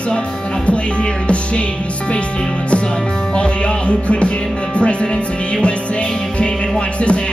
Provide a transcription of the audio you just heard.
Up, and I play here in the shade of the Space Needle and Sun. All of y'all who couldn't get into the presidents of the USA, you came and watched this.